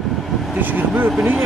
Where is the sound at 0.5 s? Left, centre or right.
Right.